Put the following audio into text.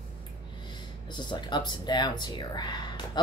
This is like ups and downs here.